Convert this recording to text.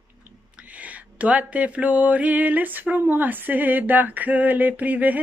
Toate florile-s frumoase dacă le privești.